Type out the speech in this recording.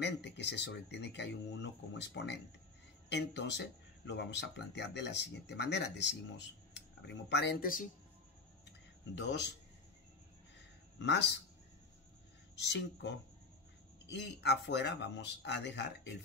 Que se sobreentiende que hay un 1 como exponente. Entonces lo vamos a plantear de la siguiente manera. Decimos, abrimos paréntesis, 2 más 5 y afuera vamos a dejar el